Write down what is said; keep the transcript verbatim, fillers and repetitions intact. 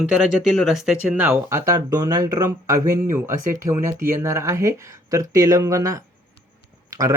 कोणत्या राज्यातील रस्त्याचे नाव आता Donald Trump avenue असे ठेवण्यात येणार आहे? तर तेलंगणा.